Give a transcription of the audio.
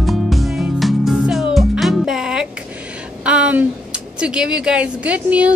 Guys, so I'm back to give you guys good news.